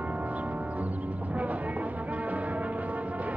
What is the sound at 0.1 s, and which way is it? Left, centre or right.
Music, right.